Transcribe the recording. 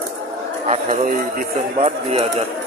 18ই December 2000।